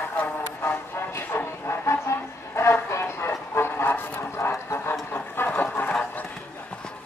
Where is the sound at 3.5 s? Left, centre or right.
Left.